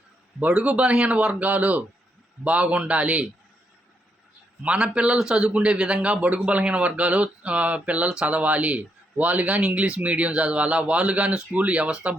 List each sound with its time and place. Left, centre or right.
0.3 s a man's voice: right
4.6 s a man's voice: centre